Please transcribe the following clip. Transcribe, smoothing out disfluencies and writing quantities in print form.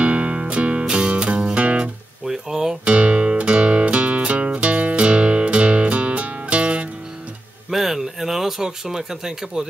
Och i A. Men en annan sak som man kan tänka på,